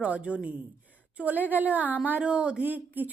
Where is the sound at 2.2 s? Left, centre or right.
Right.